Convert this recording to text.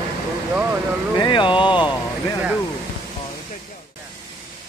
有录。没有，没有录。哦，在跳。